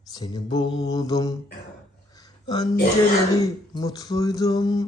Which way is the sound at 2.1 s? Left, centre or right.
Centre.